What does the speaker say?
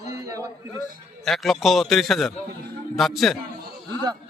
1,30,000। যাচ্ছে?